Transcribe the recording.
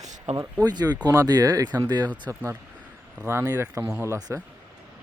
আবার ওই যে ওই কোনা দিয়ে এখান দিয়ে হচ্ছে আপনার রানীর একটা মহল আছে।